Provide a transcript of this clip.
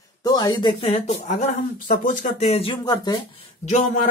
तो आइए देखते हैं। तो अगर हम सपोज करते हैं, एज्यूम करते हैं, जो हमारा